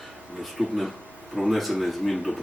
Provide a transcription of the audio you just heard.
Наступне: про внесення змін до